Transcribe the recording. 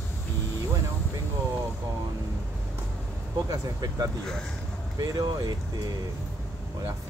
Y bueno, vengo con pocas expectativas, pero con la